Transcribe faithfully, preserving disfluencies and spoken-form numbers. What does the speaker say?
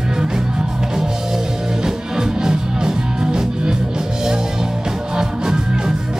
(no speech)